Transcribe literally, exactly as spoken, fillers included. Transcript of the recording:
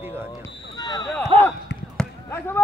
아니야.